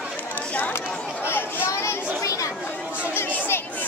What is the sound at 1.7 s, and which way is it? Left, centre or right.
Chatter, left.